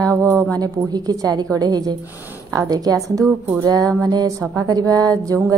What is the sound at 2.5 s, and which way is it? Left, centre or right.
Music, right.